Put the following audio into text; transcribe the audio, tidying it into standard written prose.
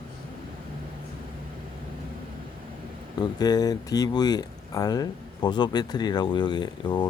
이게 DVR 보조 배터리라고 여기.